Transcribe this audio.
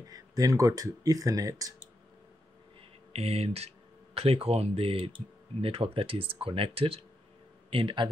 Then go to Ethernet and click on the network that is connected. And at